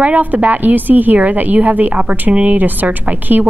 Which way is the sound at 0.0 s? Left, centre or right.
Right.